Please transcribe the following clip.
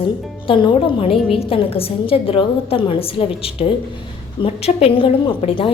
தன்னோட மனைவி தனக்கு செஞ்ச துரோகத்தை மனசில் வச்சுட்டு மற்ற பெண்களும் அப்படி தான்.